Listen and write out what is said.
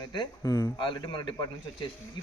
అయితే ఆల్రెడీ మన డిపార్ట్మెంట్ నుంచి వచ్చేసింది.